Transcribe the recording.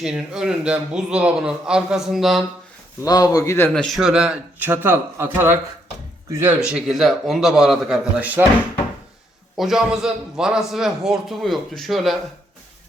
Önünden, buzdolabının arkasından lavabo giderine şöyle çatal atarak güzel bir şekilde onu da bağladık arkadaşlar. Ocağımızın vanası ve hortumu yoktu. Şöyle.